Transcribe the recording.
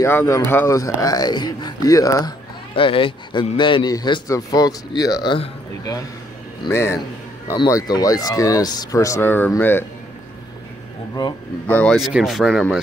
On them hoes, hey, yeah, hey, and then he hits the folks, yeah. Are you done? Man, I'm like the light-skinned person I've ever met. Well, bro, my light-skinned friend at my